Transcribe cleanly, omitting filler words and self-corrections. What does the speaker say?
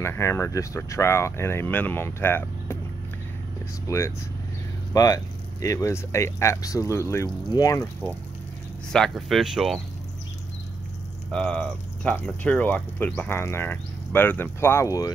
A hammer, just a trowel and a minimum tap. It splits. But it was a absolutely wonderful sacrificial type material I could put it behind there. Better than plywood.